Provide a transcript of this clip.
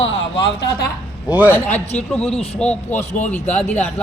વાવતા હતા. ઓવે. અને આજ જેટલું બધું 100 500 વીઘા કીધા આટલા.